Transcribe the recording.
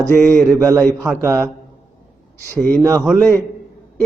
কাজের বেলায় ফাঁকা, সেই না হলে।